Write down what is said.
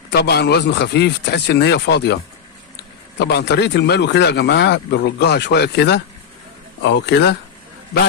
طبعا وزنه خفيف، تحس ان هي فاضية. طبعا طريقه الملو كده يا جماعة بنرجها شوية كده اهو كده. بعد.